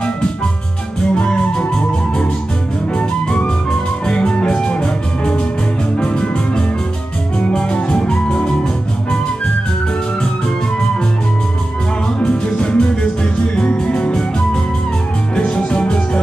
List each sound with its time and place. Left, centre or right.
1.1 s music: left
3.0 s music: left
12.2 s music: left
15.3 s music: left